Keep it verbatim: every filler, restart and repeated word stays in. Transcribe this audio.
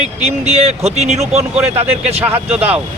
Team দিয়ে ক্ষতি নিরূপণ করে তাদেরকে সাহায্য দাও।